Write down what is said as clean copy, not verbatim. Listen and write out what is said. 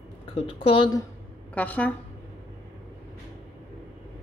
קודקוד, ככה.